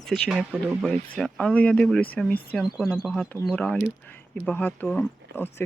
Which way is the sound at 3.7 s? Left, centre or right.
Left.